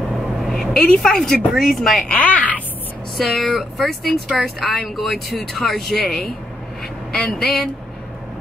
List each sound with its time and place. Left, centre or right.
0.4 s vehicle: centre
0.7 s a woman's voice: centre
1.5 s speech: centre
2.0 s a woman's voice: left
3.2 s speech: centre
7.1 s speech: centre